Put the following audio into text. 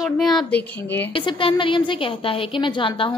में आप देखेंगे सिब्तैन मरियम से कहता है कि मैं जानता हूँ।